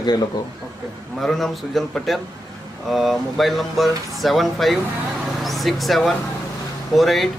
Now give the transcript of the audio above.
એ લોકો. ઓકે, મારું નામ સુજલ પટેલ, mobile number 756748.